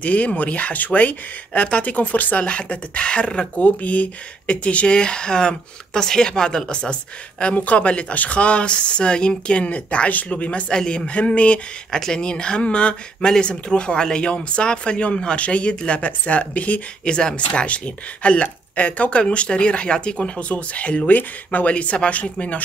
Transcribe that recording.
مريحة شوي، بتعطيكم فرصة لحتى تتحركوا باتجاه تصحيح بعض القصص، مقابلة أشخاص، يمكن تعجلوا بمسألة مهمة عتلانين همة، ما لازم تروحوا على يوم صعب، فاليوم نهار جيد لا بأس به إذا مستعجلين. هلأ كوكب المشتري رح يعطيكم حظوظ حلوة مواليد 27 28.